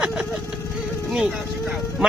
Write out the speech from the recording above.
นี่